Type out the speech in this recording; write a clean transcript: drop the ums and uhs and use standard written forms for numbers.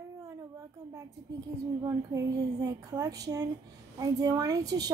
Everyone, and welcome back to Pinkie's Reborn Creations and Collection. I did wanted to show.